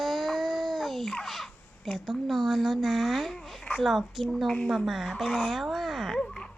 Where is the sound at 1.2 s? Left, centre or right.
Centre.